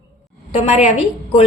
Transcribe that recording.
તમારે આવી.